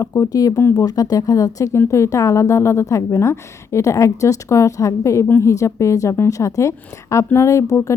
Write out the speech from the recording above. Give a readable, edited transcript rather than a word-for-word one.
কোটি এবং বোরকা দেখা যাচ্ছে, কিন্তু এটা আলাদা আলাদা থাকবে না, এটা অ্যাডজাস্ট করা থাকবে এবং হিজাব পেয়ে যাবেন সাথে। আপনারা এই বোরকা।